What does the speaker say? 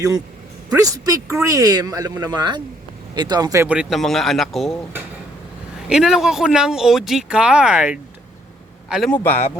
Yung Krispy Kreme, alam mo naman, ito ang favorite ng mga anak ko. Inalok ako ng OG card. Alam mo ba,